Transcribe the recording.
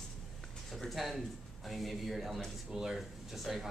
So pretend, I mean, maybe you're an elementary schooler, just starting